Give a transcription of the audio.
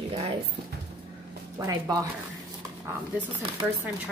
You guys, what I bought her. This was her first time trying.